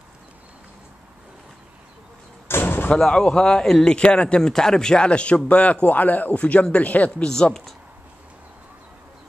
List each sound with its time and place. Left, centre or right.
2.6 s slam: left
3.1 s speech: centre
7.2 s speech: centre